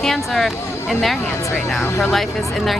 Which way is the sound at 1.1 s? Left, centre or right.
Left.